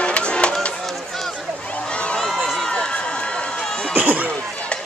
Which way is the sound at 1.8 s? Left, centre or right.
Centre.